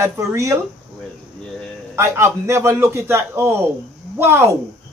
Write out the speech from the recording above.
For real? Well, yeah. I have never looked at that. Oh, wow.